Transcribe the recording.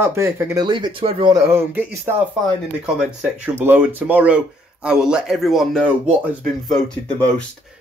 Bake. I'm going to leave it to everyone at home. Get your star find in the comments section below, and tomorrow I will let everyone know what has been voted the most.